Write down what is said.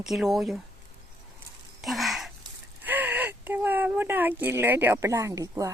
กิโลอยู่ แต่ว่าบ่น่ากินเลย เดี๋ยวเอาไปล้างดีกว่า